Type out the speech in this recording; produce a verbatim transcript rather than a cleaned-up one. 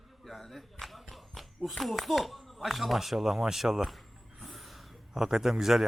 Yani. Uslu uslu. Maşallah. Maşallah maşallah. Hakikaten güzel.